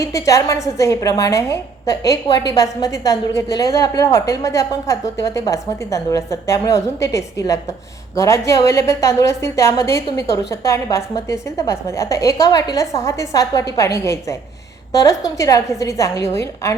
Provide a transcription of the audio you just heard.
3 ते 4 माणसाचं हे प्रमाण आहे. तर एक वाटी बासमती तांदूळ घेतलेले आहे. जर आपल्याला हॉटेलमध्ये आपण खातो तेव्हा ते बासमती तांदूळ असतात, त्यामुळे अजून ते टेस्टी लागतं. घरात जे अवेलेबल तांदूळ असतील त्यामध्येही तुम्ही करू शकता आणि बासमती असेल तर बासमती. आता एका वाटीला 6 ते 7 वाटी पाणी घ्यायचं आहे, तरच तुमची डाळ खिचडी चांगली होईल. आणि